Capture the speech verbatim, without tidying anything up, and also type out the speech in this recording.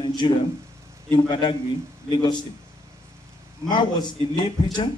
Nigeria in Badagry, Lagos State. Ma was a lay preacher.